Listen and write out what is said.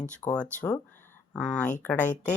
ఇక్కడైతే.